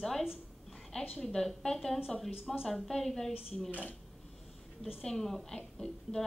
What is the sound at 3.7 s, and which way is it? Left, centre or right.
Speech, left.